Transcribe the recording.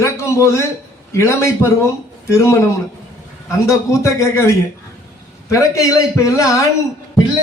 பிறக்கும் போது இளமை பருவம் திருமணம்னு அந்த கூத்தை கேட்காதீங்க. பிறக்கையில இப்ப எல்லாம் ஆண் பிள்ளை.